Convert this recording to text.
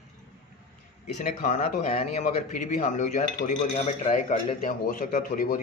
इसने खाना तो है नहीं है, मगर फिर भी हम लोग जो है थोड़ी बहुत यहाँ पे ट्राई कर लेते हैं, हो सकता है थोड़ी बहुत।